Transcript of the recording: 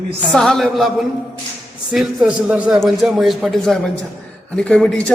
6 लॅबला आपण सील तहसीलदार साहेबांच्या, महेश पाटील साहेबांच्या आणि कमिटीच्या.